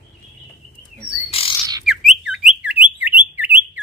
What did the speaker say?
(no speech)